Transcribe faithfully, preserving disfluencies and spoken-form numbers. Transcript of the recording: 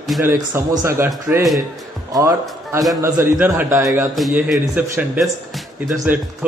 इधर एक समोसा का ट्रे है और अगर नज़र इधर हटाएगा तो ये है रिसेप्शन डेस्क। इधर से।